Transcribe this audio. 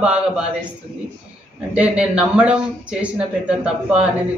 బాగా బాధేస్తుంది. అంటే నేను నమ్మడం చేసిన పెద్ద తప్ప అనేది.